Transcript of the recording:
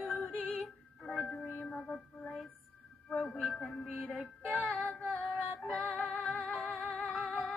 Beauty, and I dream of a place where we can be together at last.